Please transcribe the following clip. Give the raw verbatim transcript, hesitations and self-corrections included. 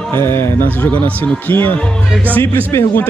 É, jogando a sinuquinha. Simples pergunta.